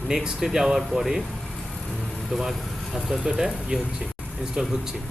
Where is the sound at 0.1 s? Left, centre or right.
Centre.